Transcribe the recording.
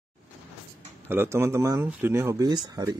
Halo teman-teman Dunia Hobis, hari